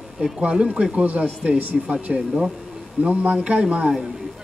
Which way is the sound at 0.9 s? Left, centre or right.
Right.